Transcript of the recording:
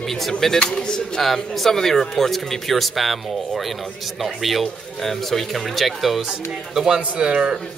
Been submitted. Some of the reports can be pure spam or just not real, so you can reject those. The ones that are